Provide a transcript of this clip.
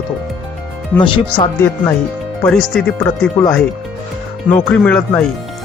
नशीब साथ देत नाही, परिस्थिती प्रतिकूल आहे, नोकरी मिळत नाही.